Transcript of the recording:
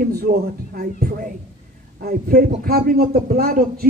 Lord, I pray. I pray for covering of the blood of Jesus.